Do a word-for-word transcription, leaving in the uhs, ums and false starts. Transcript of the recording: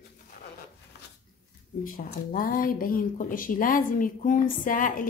ان شاء الله يبين كل إشي. لازم يكون سائل.